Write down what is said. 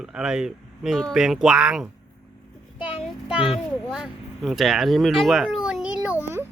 อะไรไม่แปลงกวาง แตงตาหนูอ่ะ แต่อันนี้ไม่รู้ว่า รูนี่หลุม